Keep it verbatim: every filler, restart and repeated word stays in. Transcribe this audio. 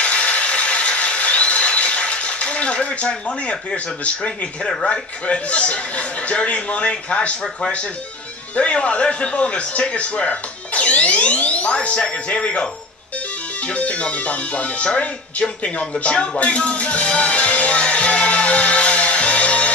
Funny enough, every time money appears on the screen, you get it right, Chris. Dirty money, cash for questions. There you are, there's the bonus. Take a square. Five seconds, here we go. Jumping on the bandwagon. Sorry? Jumping on the bandwagon. Jumping on the bandwagon.